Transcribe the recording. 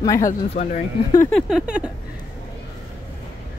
My husband's wondering.